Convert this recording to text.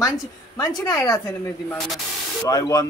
मान्छे नै आइरहेको छैन मेरो दिमागमा। So I won.